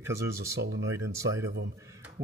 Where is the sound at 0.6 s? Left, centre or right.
Right.